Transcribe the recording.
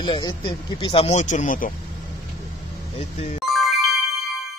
Este que pesa mucho el motor. Este.